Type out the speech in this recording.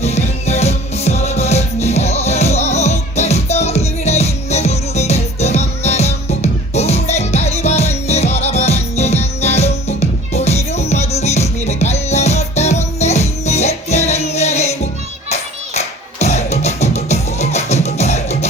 കണ്ടോ ഇവിടെ ഇന്ന് കുരുവികൾക്ക് മംഗലം. കൂടെ കളി പറഞ്ഞ് സൊറ പറഞ്ഞ് ഞങ്ങളും കുളിരും മധുവിധുവിന് കള്ളനോട്ടമൊന്നെറിഞ്ഞ് ചെക്കനങ്ങനെ.